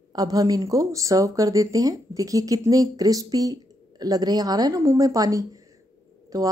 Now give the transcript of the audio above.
अब हम इनको सर्व कर देते हैं। देखिए कितने क्रिस्पी लग रहे हैं, आ रहा है ना मुंह में पानी। तो।